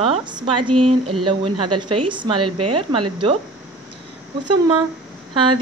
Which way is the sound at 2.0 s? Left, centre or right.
Right.